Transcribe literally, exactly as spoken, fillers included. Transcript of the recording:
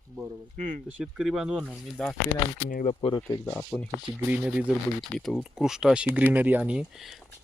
बरोबर. हम्म. तर शेतकरी बांधवांनो, मी दाखवेन आणखीन एकदा परत एकदा. आपण ह्याची ग्रीनरी जर बघितली तर उत्कृष्ट अशी ग्रीनरी आणि.